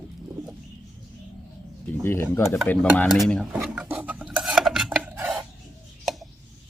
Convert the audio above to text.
สิ่งที่เห็นก็จะเป็นประมาณนี้นะครับ